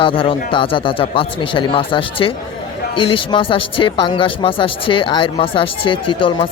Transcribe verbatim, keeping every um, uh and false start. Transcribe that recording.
সাধারণ তাজা তাজা পাঁচমিশালি মাছ আসছে, ইলিশ মাছ আসছে, পাঙ্গাস মাছ আসছে, আয়ের মাছ আসছে, চিতল মাছ।